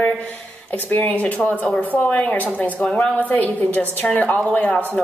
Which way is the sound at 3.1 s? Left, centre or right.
Left.